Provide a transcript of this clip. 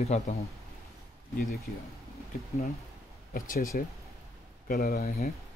दिखाता हूँ। ये देखिए कितना अच्छे से कलर आए हैं।